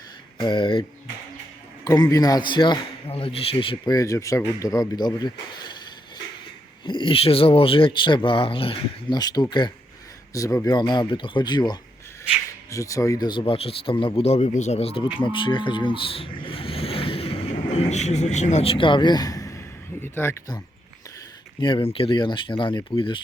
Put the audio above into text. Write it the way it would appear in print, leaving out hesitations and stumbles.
Kombinacja, ale dzisiaj się pojedzie, przewód dorobi dobry i się założy jak trzeba, ale na sztukę zrobiona, aby to chodziło. Że co, idę zobaczyć co tam na budowie, bo zaraz drut ma przyjechać, więc się zaczyna ciekawie. I tak to. Nie wiem, kiedy ja na śniadanie pójdę.